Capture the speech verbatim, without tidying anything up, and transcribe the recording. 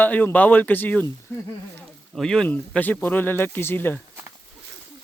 Ayun, bawal kasi yun. O yun, kasi puro lalaki sila.